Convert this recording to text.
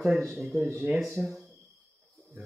Inteligência.